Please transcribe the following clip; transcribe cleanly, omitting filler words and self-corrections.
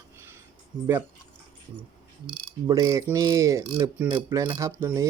แบบ เบรกนี่หนึบๆเลยนะครับตัวนี้